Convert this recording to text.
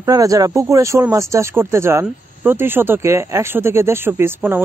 আপনারা যারা পুকুরে শোল মাছ চাষ করতে চান, প্রতি শতকে 100 থেকে 150 পিস পোনা।